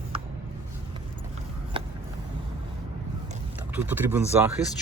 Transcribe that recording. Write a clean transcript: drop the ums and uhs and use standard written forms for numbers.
Так, тут потрібен захист.